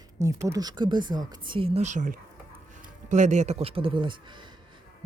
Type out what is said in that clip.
Ні, подушки без акції, на жаль. Пледи я також подивилась.